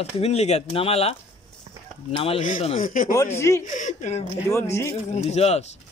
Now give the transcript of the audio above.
তুই লিখে নামালা নামালা শুনতো না। ও দিছি, ও দিছি। দিছস।